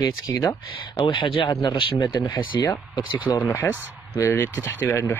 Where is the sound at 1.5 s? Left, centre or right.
Left.